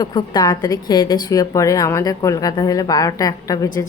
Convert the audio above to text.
খুব তাড়াতাড়ি খেয়ে দিয়ে শুয়ে পড়ে। আমাদের কলকাতা হলে 12টা 1টা বেজে।